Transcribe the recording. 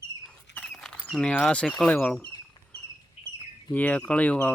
અને આ છે કળીવાળું, એ કળિયું આવે.